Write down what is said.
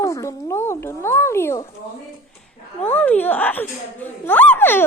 Oldu? Ne oldu? Ne oluyor? Ne oluyor? Ne oluyor?